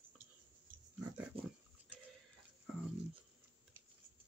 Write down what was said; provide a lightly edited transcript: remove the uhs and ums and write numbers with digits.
Not that one.